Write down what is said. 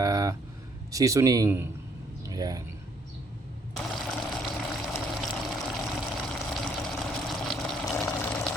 Seasoning. Ayan.